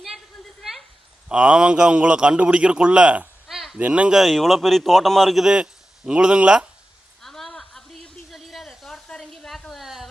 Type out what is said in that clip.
ஆமாங்க்கா, உங்களை கண்டுபிடிக்கிறக்குள்ள இது என்னங்க இவ்வளோ பெரிய தோட்டமாக இருக்குது, உங்களுதுங்களா? ஆமாம் ஆமாம், அப்படி இப்படி சொல்லிடாத. தோட்டக்காரங்க வேக்க.